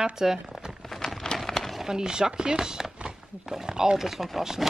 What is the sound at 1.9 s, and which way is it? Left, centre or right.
Speech, right.